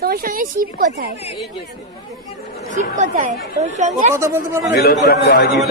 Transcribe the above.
তোমার সঙ্গে শিব কোথায়? শিব কোথায় তোমার সঙ্গে? কথা বলতে পারবে না। মিলন চক্র আয়োজিত।